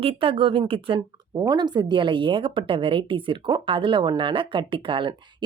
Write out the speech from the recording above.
Geetha Kovind kitchen. Onam சத்யால ஏகப்பட்ட varieties இருக்கும். அதில் ஒன்றான கட்டிக்காலன்.